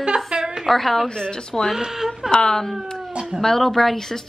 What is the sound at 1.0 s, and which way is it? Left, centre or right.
Speech, left.